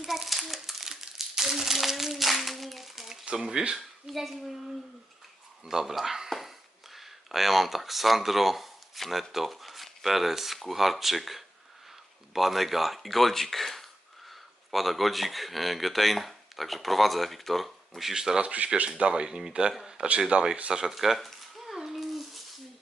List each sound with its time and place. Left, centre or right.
0.0 s crumpling: centre
3.8 s speech: centre
5.6 s speech: centre
18.1 s speech: centre
18.4 s speech: right; by 20.9 s centre
20.9 s speech: centre
21.8 s a sound: centre